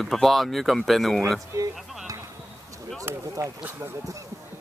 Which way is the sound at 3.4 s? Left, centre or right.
Right.